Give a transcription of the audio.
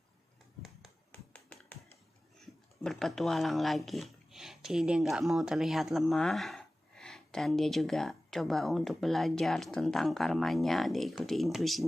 Berpetualang lagi. Jadi dia nggak mau terlihat lemah, dan dia juga coba untuk belajar tentang karmanya, dia ikuti intuisinya.